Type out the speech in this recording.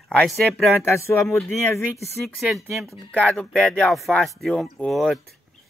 Aí você planta a sua mudinha 25 centímetros de cada pé de alface de um pro outro.